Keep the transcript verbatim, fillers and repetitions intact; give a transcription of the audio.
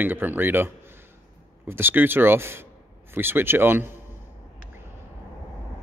Fingerprint reader. With the scooter off, if we switch it on,